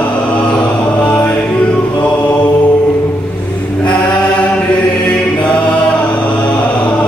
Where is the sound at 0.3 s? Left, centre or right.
Left.